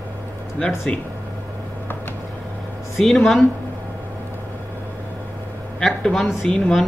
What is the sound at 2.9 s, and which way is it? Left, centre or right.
Speech, centre.